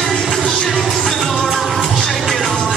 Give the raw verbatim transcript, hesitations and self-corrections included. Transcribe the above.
Shake, Sonora, shake it all.